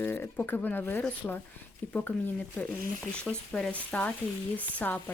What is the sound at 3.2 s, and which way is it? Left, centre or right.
Speech, centre.